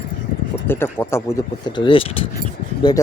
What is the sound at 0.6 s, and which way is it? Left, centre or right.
A man's voice, centre.